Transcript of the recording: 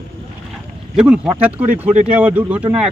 দেখুন, হঠাৎ করে ঘটে যাওয়া দুর্ঘটনা।